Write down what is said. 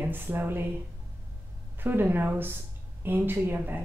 And slowly through the nose into your belly.